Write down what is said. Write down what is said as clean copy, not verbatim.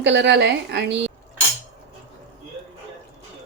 Colour आलाय आणि.